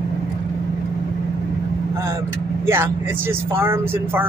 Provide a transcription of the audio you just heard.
Yeah, it's just farms and farms.